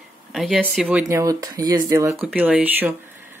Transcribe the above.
А я сегодня вот ездила, купила еще.